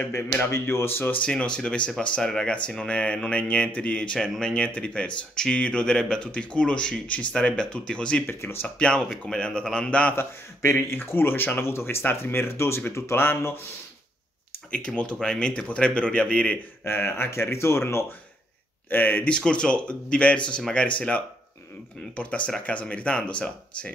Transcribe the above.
Sarebbe meraviglioso. Se non si dovesse passare, ragazzi, non è niente di, cioè, non è niente di perso. Ci roderebbe a tutti il culo, ci starebbe a tutti così, perché lo sappiamo, per come è andata l'andata, per il culo che ci hanno avuto quest'altri merdosi per tutto l'anno e che molto probabilmente potrebbero riavere anche al ritorno. Discorso diverso se magari se la portassero a casa meritandosela, se.